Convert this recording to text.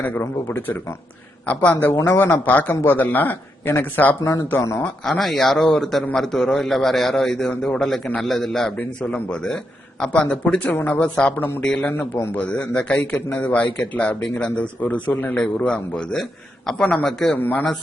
எனக்கு ரொம்ப பிடிச்சிருக்கும். அப்ப அந்த உணவை நான் பார்க்கும் போதெல்லாம் எனக்கு சாப்பிடணும்னு தோணும். ஆனா யாரோ ஒருத்தர் மருத்துவரோ இல்ல வேற யாரோ இது வந்து உடலுக்கு நல்லதில்லை அப்படின்னு சொல்லும் போது, அப்ப அந்த பிடிச்ச உணவை சாப்பிட முடியலன்னு போகும்போது, இந்த கை கட்டினது வாய் கட்டல அப்படிங்கிற அந்த ஒரு சூழ்நிலை உருவாகும் போது, அப்ப நமக்கு மனசு.